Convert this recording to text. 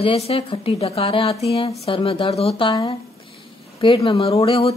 वजह से खट्टी डकारें आती हैं, सर में दर्द होता है, पेट में मरोड़े होते।